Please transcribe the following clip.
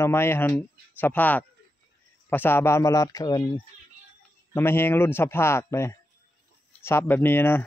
ໜໍ່ໄມ້ຫັ້ນສະພາກ ພາສາບ້ານບ່າວລັດເຂົາເອີ້ນໜໍ່ໄມ້ແຫ້ງລຸ້ນສະພາກເດ້ ສັບແບບນີ້ນະ.